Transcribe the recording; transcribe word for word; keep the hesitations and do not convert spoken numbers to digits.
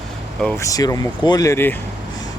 В сірому кольорі.